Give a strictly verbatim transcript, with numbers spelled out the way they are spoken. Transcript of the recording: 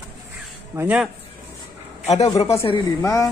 Makanya ada beberapa seri lima.